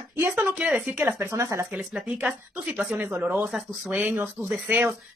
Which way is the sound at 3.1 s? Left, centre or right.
Right.